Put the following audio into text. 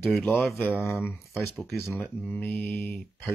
Dude Live. Facebook isn't letting me post.